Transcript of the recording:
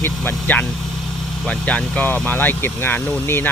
ทิตย์วันจันทร์ วันจันทร์ก็มาไล่เก็บงานนู่นนี่นั่น